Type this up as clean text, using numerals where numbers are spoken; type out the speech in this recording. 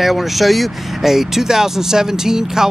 I want to show you a 2017